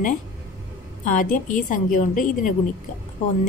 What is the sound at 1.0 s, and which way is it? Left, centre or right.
A woman's voice, left.